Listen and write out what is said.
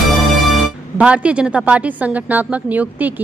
Bharatiya Janata party संगठनात्मक नियुक्ति की।